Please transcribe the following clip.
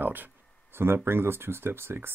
Out. So that brings us to step 6.